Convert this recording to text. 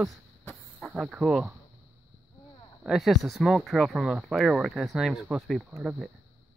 How cool. That's just a smoke trail from a firework. That's not even supposed to be part of it.